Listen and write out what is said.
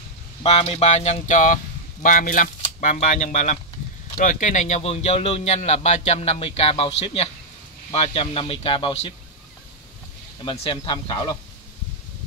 33 nhân cho 35, 33 nhân 35. Rồi cây này nhà vườn giao lưu nhanh là 350k bao ship nha. 350k bao ship. Để mình xem tham khảo luôn.